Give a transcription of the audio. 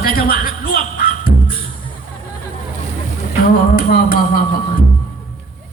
ได้จังหวะนะรวบปั๊บ เอาพอพอพอพอ